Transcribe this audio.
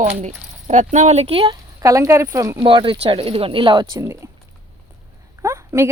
బాగుంది. రత్నావళికి కలంకారీ బార్డర్ ఇచ్చాడు. ఇదిగోండి, ఇలా వచ్చింది. మీకు.